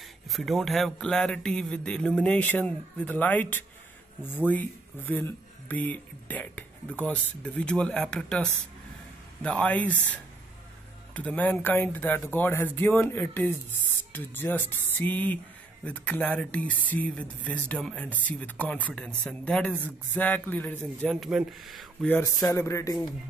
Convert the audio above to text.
If we don't have clarity with the illumination, with light, we will be dead, because the visual apparatus, the eyes to the mankind that God has given, it is to just see with clarity, see with wisdom, and see with confidence. And that is exactly, ladies and gentlemen, we are celebrating.